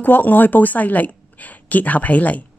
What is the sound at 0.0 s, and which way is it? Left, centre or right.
A woman's voice, left.